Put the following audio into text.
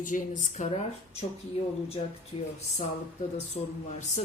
Vereceğiniz karar çok iyi olacak diyor. Sağlıkta da sorun varsa.